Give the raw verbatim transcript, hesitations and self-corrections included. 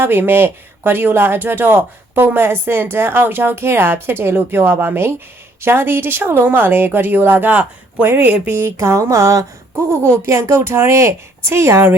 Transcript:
ပေမဲ့ဂွာဒီယိုလာအတွက်တော့ပုံမှန်အဆင့်တန်းအောက်ရောက်ခဲ့တာဖြစ်တယ်လို့ပြောရပါမယ်။ရာသီတစ်လျှောက်လုံးမှာလည်းဂွာဒီယိုလာကပွဲတွေအပြီးခေါင်းမှာကိုကိုကိုပြန်ကုတ်ထားတဲ့ခြစ်ရာတွေ။